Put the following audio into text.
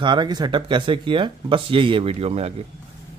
दिखा रहा है कि सेटअप कैसे किया है, बस यही है वीडियो में आगे।